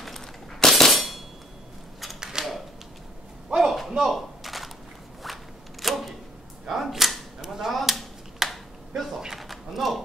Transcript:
Good. Rifle, no. Donkey, donkey, hammer down. Pistol, no.